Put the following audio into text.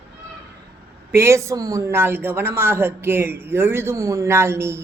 பேசும் முன்னால் கவனமாக கேள், எழுதும் முன்னால் நீ.